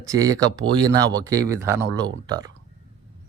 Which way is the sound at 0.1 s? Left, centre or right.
Centre.